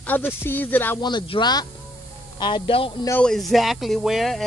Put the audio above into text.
Other seeds that I want to drop, I don't know exactly where.